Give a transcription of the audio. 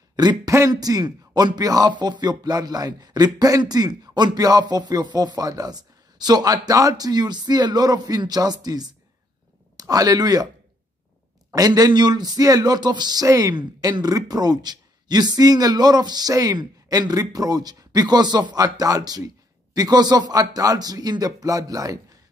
Repenting on behalf of your bloodline. Repenting on behalf of your forefathers. So adultery, you'll see a lot of injustice. Hallelujah. And then you'll see a lot of shame and reproach. You're seeing a lot of shame and reproach because of adultery. Because of adultery in the bloodline.